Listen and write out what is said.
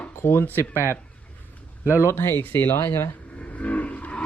คูณ18แล้วลดให้อีก400ใช่ไหม?